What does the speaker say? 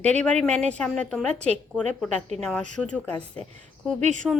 Delivery ম্যানের সামনে তোমরা চেক করে প্রোডাক্টটি নেওয়ার সুযোগ আছে। খুবই সুন্দর।